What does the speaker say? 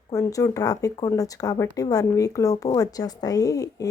కొంచెం ట్రాఫిక్ ఉండొచ్చు కాబట్టి 1 వీక్ లోపు వచ్చేస్తాయి.